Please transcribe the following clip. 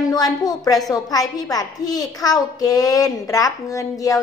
ำนวนผู้ประสบภัยพิบัติที่เข้าเกณฑ์รับเงินเยียว